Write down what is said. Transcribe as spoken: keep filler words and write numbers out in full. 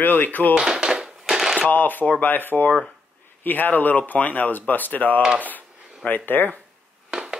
Really cool tall four by four. He had a little point that was busted off right there.